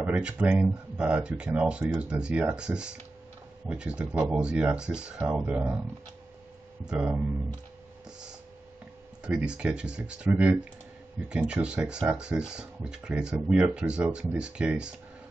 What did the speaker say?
Average plane, but you can also use the z-axis, which is the global z-axis, how the 3D sketch is extruded. You can choose x-axis, which creates a weird result in this case.